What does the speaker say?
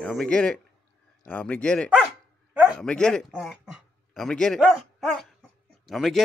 I'm gonna get it. I'm gonna get it. I'm gonna get it. I'm gonna get it. I'm gonna get